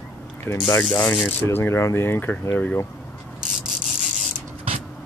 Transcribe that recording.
Get him back down here so he doesn't get around the anchor. There we go.